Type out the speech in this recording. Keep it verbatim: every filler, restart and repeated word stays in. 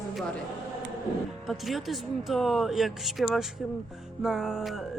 Wybory. Patriotyzm to jak śpiewasz hymn na